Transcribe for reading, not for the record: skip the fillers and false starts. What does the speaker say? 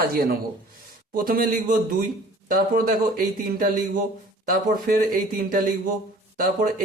সাজিয়ে নেবো। প্রথমে লিখব 2, তারপর দেখো এই তিনটা লিখব, তারপর ফের এই তিনটা লিখব, তারপর।